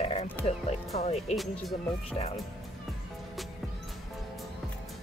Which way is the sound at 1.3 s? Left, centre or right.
Centre.